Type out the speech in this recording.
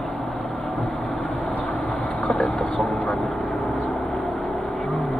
彼やったらそんなに。